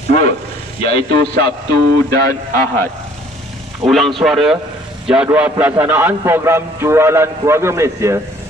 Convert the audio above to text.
Dua, iaitu Sabtu dan Ahad. Ulang suara, jadual pelaksanaan program Jualan Keluarga Malaysia.